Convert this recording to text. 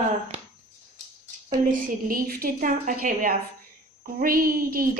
Illicit Leaf did that. Okay, we have Greedy.